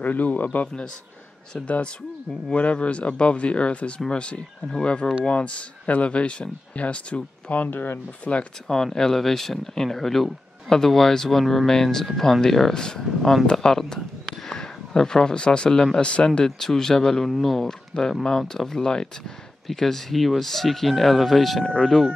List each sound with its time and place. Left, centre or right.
0.0 s a man's voice: left
2.5 s speech: left
7.5 s a man's voice: left
8.3 s speech: centre
16.4 s speech: centre